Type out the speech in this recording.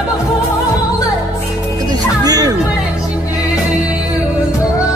Look at this view.